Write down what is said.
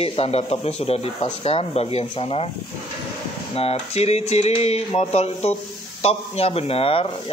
Tanda topnya sudah dipaskan bagian sana. Nah, ciri-ciri motor itu topnya benar.